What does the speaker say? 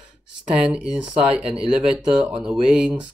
Stand inside an elevator on a weighing.